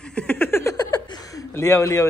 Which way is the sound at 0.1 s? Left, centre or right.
Centre.